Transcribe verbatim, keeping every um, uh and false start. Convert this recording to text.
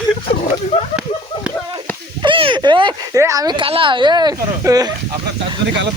এ এ আমি কালা এ। আমরা চারজনই কালো।